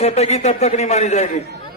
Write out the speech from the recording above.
छपेगी तब तक नहीं मानी जाएगी।